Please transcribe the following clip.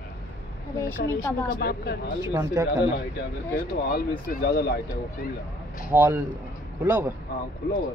रेशमी कबाब। कबाब कर। क्या खाना है? लाइट है अगर कहें तो हॉल में इससे ज़्यादा लाइट है, वो फुल है। हॉल खुला हुआ है? हाँ, खुला हुआ।